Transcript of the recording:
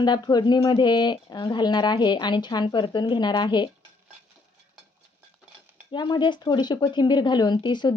कांदा फोडणीमध्ये घालणार आहे आणि छान परतून घेणार आहे. यामध्येच थोडीशी कोथिंबीर घालून ती सुद्धा.